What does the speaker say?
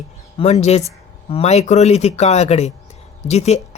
म्हणजेच मायक्रोलिथिक काळाकडे, जिथे.